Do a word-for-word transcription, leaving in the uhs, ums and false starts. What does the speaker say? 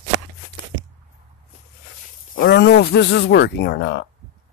I don't know if this is working or not.